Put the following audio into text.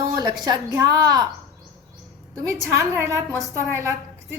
लक्षात घ्या. तुम्ही छान राहिलात, मस्त राहिलात, किती.